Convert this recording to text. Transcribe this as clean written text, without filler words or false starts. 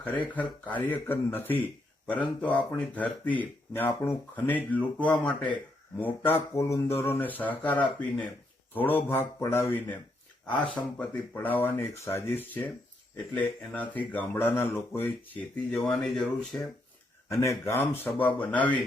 ખરેખર કાર્યકર નથી, પરંતુ આપણી ધરતી ને આપણું ખનિજ લૂંટવા માટે મોટા કોલુંદરોને સહકાર આપીને, થોડો ભાગ પડાવીને આ સંપત્તિ પડાવવાની એક સાજિશ છે. એટલે એનાથી ગામડાના લોકોએ ચેતી જવાની જરૂર છે અને ગામ સભા બનાવીને.